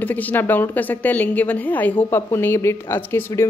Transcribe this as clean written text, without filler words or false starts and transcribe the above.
Notification आप download कर सकते हैं, लिंक गिवन है। I hope आपको नई अपडेट आज के इस वीडियो।